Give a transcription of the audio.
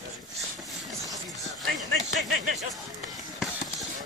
Nej, nej, nej, nej, nej!